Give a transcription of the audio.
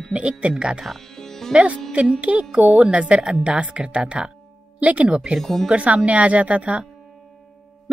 में एक तिनका था। मैं उस तिनके को नजरअंदाज करता था, लेकिन वो फिर घूमकर सामने आ जाता था।